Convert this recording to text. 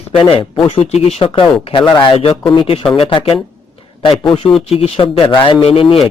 স্পেনে পশু চিকিৎসকরাও খেলার আয়োজক কমিটির সঙ্গে থাকেন। তাই পশু চিকিৎসকদের রায় মেনে নিয়ে।